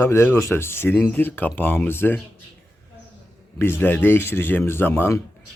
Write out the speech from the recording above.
Tabii değerli dostlar, silindir kapağımızı bizler değiştireceğimiz zaman